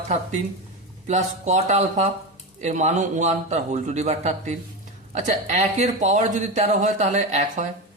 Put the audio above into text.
13 plus cot alpha এর মানও 1, তার whole to the power 13। আচ্ছা, একের পাওয়ার যদি 13 হয় তাহলে 1 হয়।